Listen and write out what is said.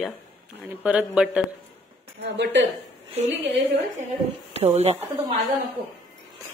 आणि परत butter. Butter ठेवली गेले, ठेवल्या. आता तो माझा नको.